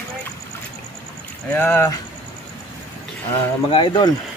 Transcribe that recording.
Kaya mga idol,